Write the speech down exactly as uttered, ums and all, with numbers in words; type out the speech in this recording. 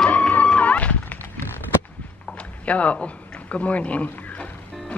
Yo, good morning.